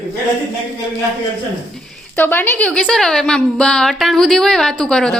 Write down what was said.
પહેલાથી જ નક્કી કરીને રાખેલ છે ને. તો બની ગયું કિશોર, હવે એમાં અટાણ સુધી હોય વાતું કરો તો.